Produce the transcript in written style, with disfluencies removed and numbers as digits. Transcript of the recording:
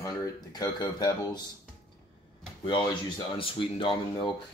The Cocoa Pebbles. We always use the unsweetened almond milk.